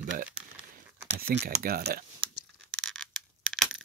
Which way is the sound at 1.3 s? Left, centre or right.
Right.